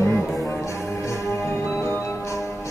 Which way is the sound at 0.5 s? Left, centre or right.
Left.